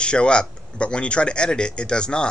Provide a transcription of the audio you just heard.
show up, but when you try to edit it, it does not.